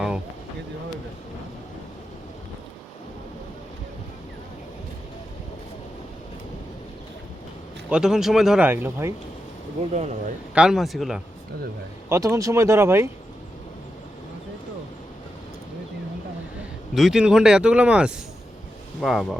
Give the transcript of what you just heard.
কতক্ষণ সময় ধরা এগুলো ভাই? বলতে হবে না ভাই। কার মাছ এগুলো? কতক্ষণ সময় ধরা ভাই? 2-3 ঘন্টা এতগুলো মাছ? বাহ বাহ।